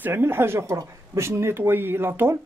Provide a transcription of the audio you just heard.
نستعمل حاجة أخرى باش nettoyer la tôle.